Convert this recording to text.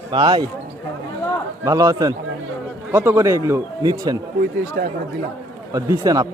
ভাই ভালো আছেন? কত করে এগুলো নিচ্ছেন? 35 টাকা করে দিলাম। ও, দিচ্ছেন।